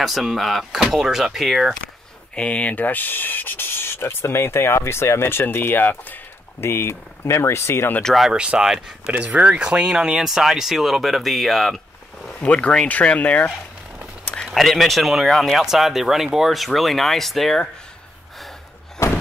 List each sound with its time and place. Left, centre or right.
0.0 s speech: centre
2.3 s speech: left
6.6 s speech: left
8.3 s speech: centre
12.4 s speech: left
14.5 s speech: centre